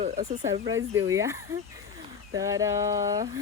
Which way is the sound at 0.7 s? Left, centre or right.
Centre.